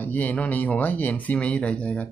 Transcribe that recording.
ये NO नहीं होगा, ये NC में ही रह जाएगा।